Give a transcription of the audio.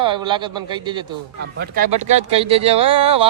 એવું લાગે તો મને કહી દેજે તું. આમ ભટકાય ભટકાય તો કહી દેજે હવે.